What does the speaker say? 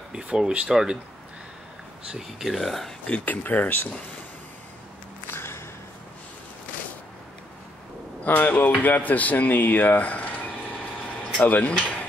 Before we started, so you could get a good comparison. Alright, well, we got this in the oven.